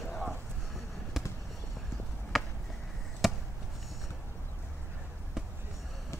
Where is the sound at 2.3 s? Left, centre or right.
Centre.